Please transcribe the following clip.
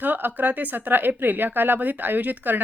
11 ते 17 एप्रिल या कालावधीत आयोजित करण्यात.